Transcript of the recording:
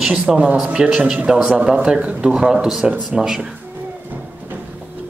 Cisnął na nas pieczęć i dał zadatek ducha do serc naszych.